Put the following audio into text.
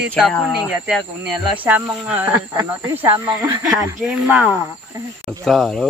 Tao cũng nè, giờ cũng nè lo sa mong, nó tiếng sa mong. Hả chứ mà. Sao.